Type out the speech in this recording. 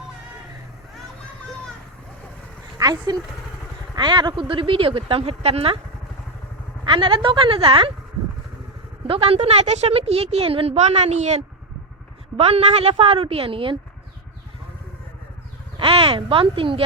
আইসিন, আঁই আরো কুদ্দুর ভিডিও গইত্তাম ফাইত্তাম না। আনারা দোকানে যান। দোকানত্তুন আইতে সময় কিয়ে কি আনবেন? বন আনিয়েন। বন না হইলে পাউরুটি আনিয়েন। হ্যাঁ, বন তিনগা।